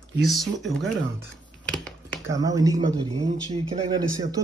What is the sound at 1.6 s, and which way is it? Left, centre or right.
Finger snapping, centre.